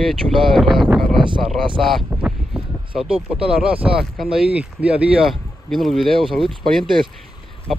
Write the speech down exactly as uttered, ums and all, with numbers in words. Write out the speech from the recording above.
Qué chulada de raza, raza, raza. Saludos por toda la raza que anda ahí día a día viendo los videos. Saludos, parientes.